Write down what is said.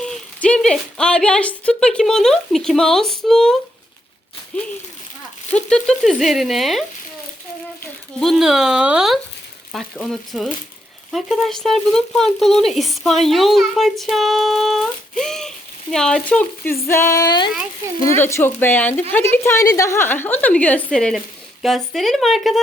Cemre abi açtı, tut bakayım onu. Mickey Mouse'lu. Tut tut tut üzerine. Bunun bak onu tut. Arkadaşlar bunun pantolonu İspanyol paça. Ya çok güzel. Bunu da çok beğendim. Hadi bir tane daha. Onu da mı gösterelim? Gösterelim arkadaşlar.